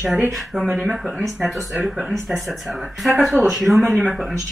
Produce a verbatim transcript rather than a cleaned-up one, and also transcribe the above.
ჯარი რომელიმე ქვეყნის ნატოს წევრი ქვეყნის დასაცავად. საქართველოში რომელიმე ქვეყნის.